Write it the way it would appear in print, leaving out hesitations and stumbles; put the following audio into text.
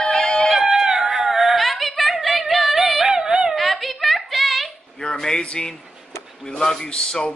Happy birthday, Cody! Happy birthday! You're amazing. We love you so